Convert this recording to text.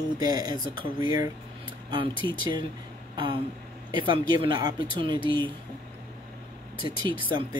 That as a career, teaching. If I'm given an opportunity to teach something.